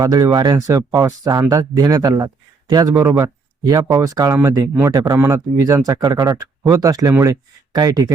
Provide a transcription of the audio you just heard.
वादळी वाऱ्यांसह पावसाचा अंदाज देण्यात आला. त्याचबरोबर या पाऊस काळामध्ये मोठ्या प्रमाणात विजांचा कडकडाट होत असल्यामुळे काही ठिकाणी.